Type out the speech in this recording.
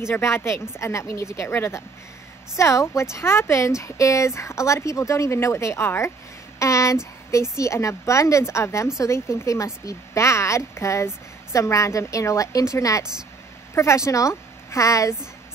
These are bad things and that we need to get rid of them. So what's happened is a lot of people don't even know what they are, and they see an abundance of them, so they think they must be bad because some random internet professional has